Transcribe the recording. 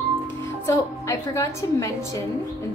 So I forgot to mention